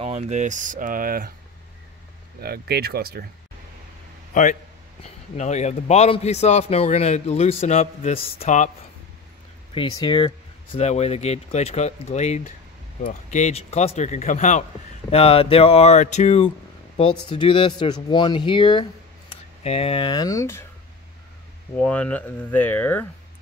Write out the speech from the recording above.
On this gauge cluster. All right, now that we have the bottom piece off, now we're gonna loosen up this top piece here so that way the gauge cluster can come out. There are two bolts to do this. There's one here and one there.